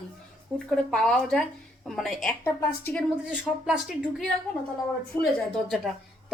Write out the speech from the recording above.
হুট করে পাওয়াও যায়, মানে একটা প্লাস্টিকের মধ্যে যে সব প্লাস্টিক ঢুকিয়ে রাখবো না, তাহলে আবার ফুলে যায় দরজাটা।